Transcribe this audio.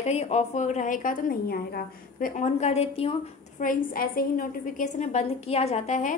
अगर ये ऑफ रहेगा तो नहीं आएगा। मैं ऑन कर देती हूँ। तो फ्रेंड्स, ऐसे ही नोटिफिकेशन बंद किया जाता है।